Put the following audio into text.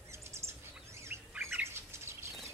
(no speech)